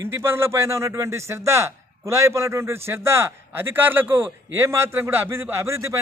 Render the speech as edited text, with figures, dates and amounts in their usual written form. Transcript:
ఇంటి పనుల పైన ఉన్నటువంటి శ్రద్ధ, కుళాయి పనులటువంటి శ్రద్ధ అధికారులకు ఏమాత్రం కూడా అభివృద్ధి పైన.